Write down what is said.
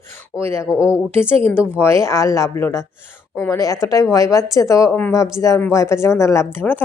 ওই দেখো ও উঠেছে কিন্তু ভয়ে আর লাফলো না। ও মানে এতটাই ভয় পাচ্ছে, তো ভাবছি তাহলে ভয় পাচ্ছে যখন তাহলে লাফ দেবো না।